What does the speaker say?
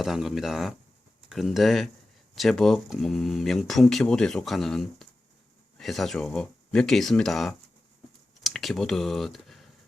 한 겁니다. 그런데 제법 명품 키보드에 속하는 회사죠. 몇 개 있습니다. 키보드.